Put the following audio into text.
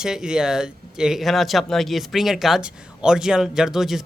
এখানে আছে আপনার কি স্প্রিংয়ের কাজ, অরিজিনাল জারদোজি।